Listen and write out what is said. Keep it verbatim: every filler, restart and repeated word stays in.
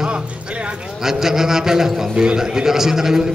Andiyan ka nga pala, pambira. Di ka kasi naka.